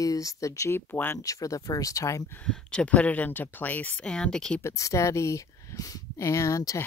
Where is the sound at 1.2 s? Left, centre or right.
Left.